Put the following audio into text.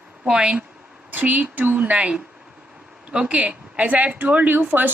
0.329. Okay, as I have told you, first